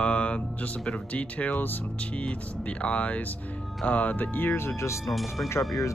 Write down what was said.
Just a bit of details, some teeth, the eyes. The ears are just normal Springtrap ears.